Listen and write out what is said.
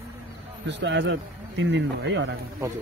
जस्तो आज 3 दिन भयो है हराएको। हजुर।